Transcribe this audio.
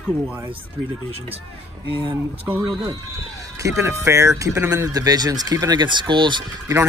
School-wise, 3 divisions, and it's going real good. Keeping it fair, keeping them in the divisions, keeping it against schools. You don't